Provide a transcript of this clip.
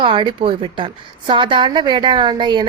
ஆடி போய்விட்டான். சாதாரண வேடனான.